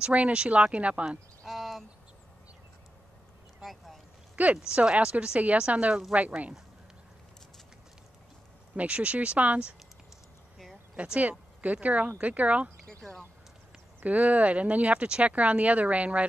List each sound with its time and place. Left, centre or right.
0.0 s speech: right
1.4 s cricket: centre
3.6 s boat: centre
4.4 s speech: right
8.7 s speech: right
11.1 s speech: right
12.8 s a sound: centre
14.0 s speech: right